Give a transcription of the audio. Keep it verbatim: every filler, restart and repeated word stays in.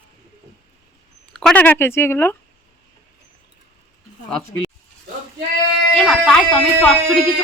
ক টাকা কেজি এগুলো? পাঁচ কিলো। এমা, তাই তো আমি চচ্চড়ি কিছু।